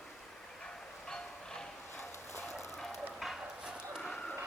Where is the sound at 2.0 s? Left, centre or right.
Left.